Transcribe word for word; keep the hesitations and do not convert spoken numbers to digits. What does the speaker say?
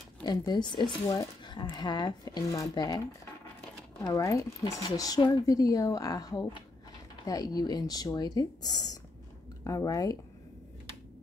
And this is what I have in my bag. All right, this is a short video. I hope that you enjoyed it. All right.